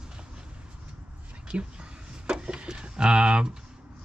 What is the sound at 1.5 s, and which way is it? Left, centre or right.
Speech, right.